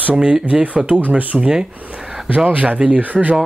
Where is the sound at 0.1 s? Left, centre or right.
Right.